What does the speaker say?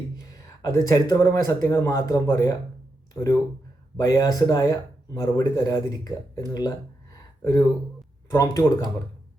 അത് ചരിത്രപരമായ സത്യങ്ങൾ മാത്രം പറയുക, ഒരു ബയാസ്ഡായ മറുപടി തരാതിരിക്കുക എന്നുള്ള ഒരു പ്രോംപ്റ്റ് കൊടുക്കാൻ പറഞ്ഞു.